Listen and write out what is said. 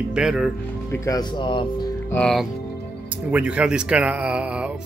Better because when you have this kind of